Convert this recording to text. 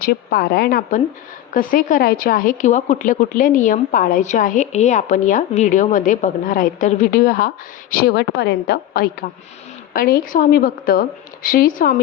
पारायण आपण कसे करायचे आहे किंवा कुठले कुठले नियम पाळायचे आहे हे आपण या व्हिडिओमध्ये बघणार आहे. तर व्हिडिओ हा शेवटपर्यंत ऐका. अनेक स्वामी भक्त श्री स्वामी.